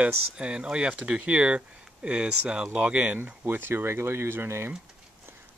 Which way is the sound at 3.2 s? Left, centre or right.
Right.